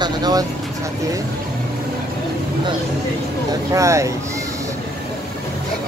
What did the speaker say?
Kaka kawan, sate. Dan fries.